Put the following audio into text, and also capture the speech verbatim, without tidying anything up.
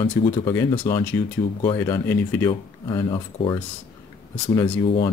Once you boot up again, just launch YouTube, go ahead on any video, and of course, as soon as you want.